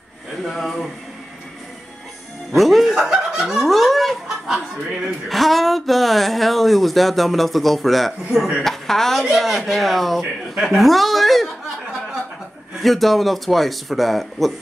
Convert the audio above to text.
Hello. Really? Really? How the hell he was that dumb enough to go for that? How the hell? Really? You're dumb enough twice for that. What?